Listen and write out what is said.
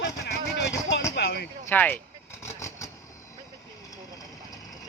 สนามนี้โดยเฉพาะหรือเปล่านี่ ใช่